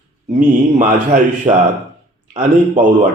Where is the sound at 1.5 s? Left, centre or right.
Centre.